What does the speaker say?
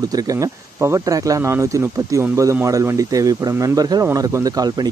கொடுத்துருக்காங்க. பவர் ட்ராக்ல 439 மாடல் வண்டி தேவைப்படும் நண்பர்கள் ஓனருக்கு வந்து கால் பண்ணி.